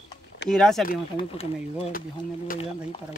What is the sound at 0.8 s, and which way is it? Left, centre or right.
Speech, centre.